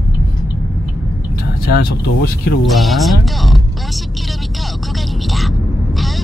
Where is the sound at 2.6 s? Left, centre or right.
Centre.